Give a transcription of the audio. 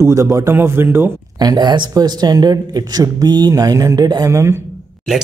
To the bottom of window, and as per standard it should be 900 mm. Let's